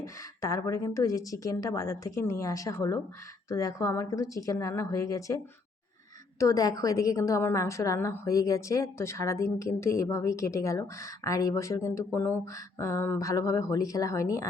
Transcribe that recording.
তারপরে কিন্তু ওই যে চিকেনটা বাজার থেকে নিয়ে আসা হলো। তো দেখো আমার কিন্তু চিকেন রান্না হয়ে গেছে। তো দেখো এদিকে কিন্তু আমার মাংস রান্না হয়ে গেছে। তো সারাদিন কিন্তু এভাবেই কেটে গেল। আর এবছর কিন্তু কোনো ভালোভাবে হোলি খেলা হয়নি।